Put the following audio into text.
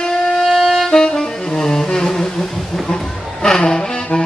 (no speech)